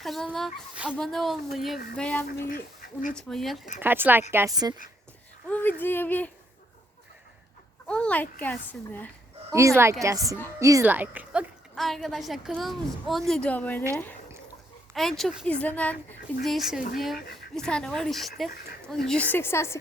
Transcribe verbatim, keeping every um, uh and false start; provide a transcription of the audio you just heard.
Kanala abone olmayı, beğenmeyi unutmayın. Kaç like gelsin? Bu videoya bir on like gelsin be. on yüz like gelsin. yüz like. Bak arkadaşlar, kanalımız on yedi abone. En çok izlenen videoyu söyleyeyim. Bir tane var işte. O yüz seksen sekiz.